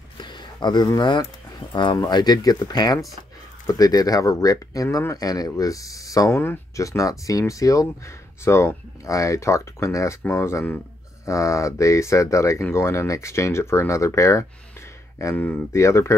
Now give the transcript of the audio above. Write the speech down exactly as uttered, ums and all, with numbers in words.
Other than that, um, I did get the pants, but they did have a rip in them, and it was sewn, just not seam sealed. So I talked to Quinn the Eskimos, and uh, they said that I can go in and exchange it for another pair. And the other pair